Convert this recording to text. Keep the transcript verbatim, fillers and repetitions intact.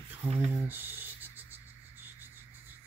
Collius.